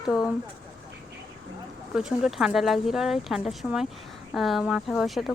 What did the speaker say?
তো প্রচণ্ড ঠান্ডা লাগছিল, আর এই ঠান্ডার সময় মাথা ঘষা তো।